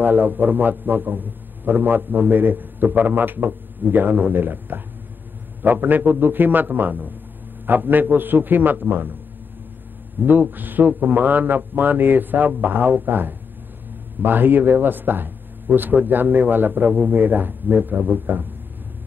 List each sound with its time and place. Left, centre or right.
0.0 s a man's voice: right
10.4 s a man's voice: right